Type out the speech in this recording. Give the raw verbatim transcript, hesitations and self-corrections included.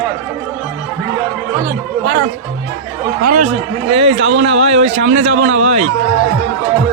এই যাবো না ভাই, ওই সামনে যাবো না ভাই।